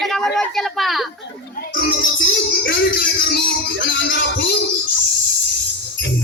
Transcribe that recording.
करू नको चूक, रवी केळेकर मूक आणि अंगारा फूक.